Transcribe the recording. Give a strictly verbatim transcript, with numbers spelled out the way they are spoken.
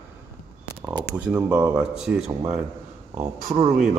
어, 보시는 바와 같이 정말 어, 푸르름이.